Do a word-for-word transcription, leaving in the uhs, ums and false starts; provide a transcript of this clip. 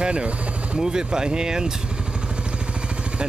Kind of move it by hand.